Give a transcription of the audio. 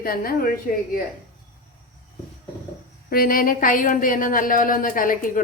തന്നെ ഒഴിച്ചു വയ്ക്കുക. പിന്നെ അതിനെ കൈ കൊണ്ട് തന്നെ നല്ലപോലെ ഒന്ന് കലക്കി.